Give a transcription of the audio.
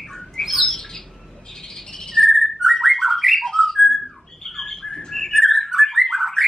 (no speech)